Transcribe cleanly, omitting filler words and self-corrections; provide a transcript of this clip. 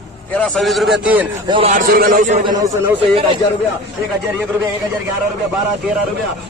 1326 रुपया, 3 800 रुपया, 900 रुपया, 900, 900, 1000 रुपया, 1001 रुपया, 1011 रुपया, 12, 13 रुपया.